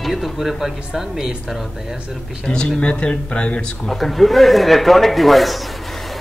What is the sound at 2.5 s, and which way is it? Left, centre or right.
Speech, centre.